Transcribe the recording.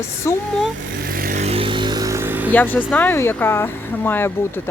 Суму я вже знаю, яка має бути.